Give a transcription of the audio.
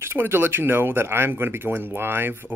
Just wanted to let you know that I'm going to be going live.